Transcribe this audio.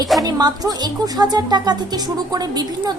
এখানে মাত্র 21,000 টাকা থেকে শুরু করে বিভিন্ন।